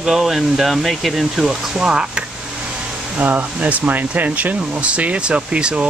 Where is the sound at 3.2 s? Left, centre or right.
Right.